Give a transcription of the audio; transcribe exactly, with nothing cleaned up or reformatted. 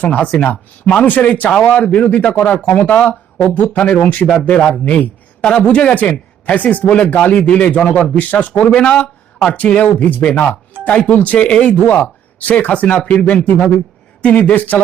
হাসিনা। মানুষের এই চাওয়ার বিরোধিতা করার ক্ষমতা অভ্যুত্থানের অংশীদারদের আর নেই। তারা বুঝে গেছেন, ফ্যাসিস্ট বলে গালি দিলে জনগণ বিশ্বাস করবে না আর চিড়েও ভিজবে না। তাই তুলছে এই ধোয়া। শেখ হাসিনা ফিরবেন কিভাবে? তিনি দেশ চালা।